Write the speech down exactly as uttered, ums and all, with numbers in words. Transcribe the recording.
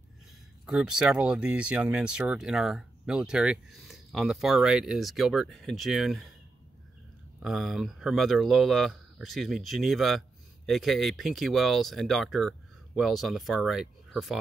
Group, several of these young men served in our military. On the far right is Gilbert and June, um, her mother Lola, or excuse me, Geneva, A K A Pinky Wells, and Doctor Wells on the far right, her father.